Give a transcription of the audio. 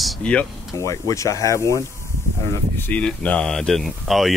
Yep. White, which I have one. I don't know if you've seen it. No, I didn't. Oh, you.